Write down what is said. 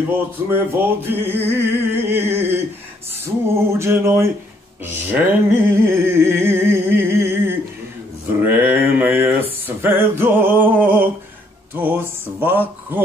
Život me vodi suđenoj ženi. Vreme je svedok, to svako.